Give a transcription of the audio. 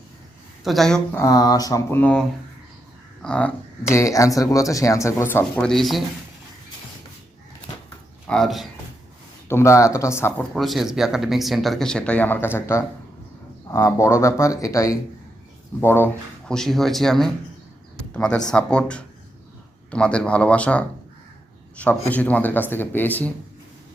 তো যাই হোক, সম্পূর্ণ যে অ্যান্সারগুলো আছে সেই অ্যান্সারগুলো সলভ করে দিয়েছি। আর তোমরা এতটা সাপোর্ট করেছো এসবি একাডেমিক সেন্টারকে, সেটাই আমার কাছে একটা বড় ব্যাপার। এটাই বড় খুশি হয়েছি আমি। তোমাদের সাপোর্ট, তোমাদের ভালোবাসা সব কিছুই তোমাদের কাছ থেকে পেয়েছি।